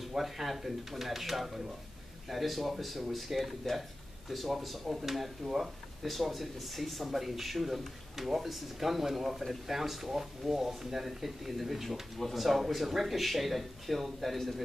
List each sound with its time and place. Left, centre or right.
0.2 s speech: centre
4.8 s speech: centre
6.0 s speech: centre